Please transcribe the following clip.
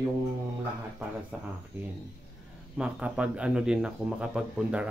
Yung lahat para sa akin. Makapag ano din ako, makapagpundar.